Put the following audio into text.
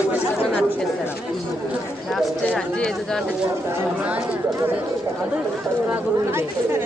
നടത്തിയ സ്ഥലം. ലാസ്റ്റ് ഹജ്ജ് ചെയ്ത് കാണ്ട് അത്.